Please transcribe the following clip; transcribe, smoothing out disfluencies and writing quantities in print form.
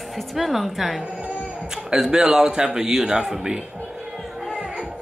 It's been a long time. It's been a long time for you, not for me.